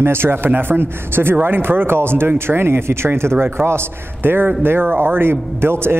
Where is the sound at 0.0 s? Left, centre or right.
Right.